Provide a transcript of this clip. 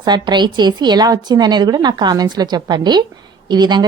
ఒకసారి ట్రై చేసి ఎలా వచ్చింది అనేది కూడా నాకు కామెంట్స్లో చెప్పండి. ఈ విధంగా.